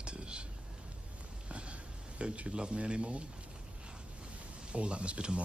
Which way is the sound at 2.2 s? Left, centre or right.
Right.